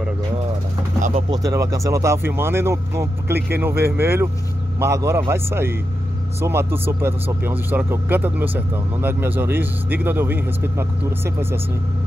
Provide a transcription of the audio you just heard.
Agora. Abra a porteira pra cancela, eu tava filmando e não cliquei no vermelho, mas agora vai sair. Sou matuto, sou poeta, sou peão, as histórias que eu canto é do meu sertão. Não nego minhas origens, digno de eu vir, respeito minha cultura, sempre vai ser assim.